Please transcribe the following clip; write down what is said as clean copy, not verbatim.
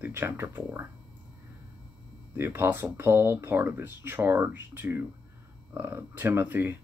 Chapter 4. The Apostle Paul, part of his charge to Timothy.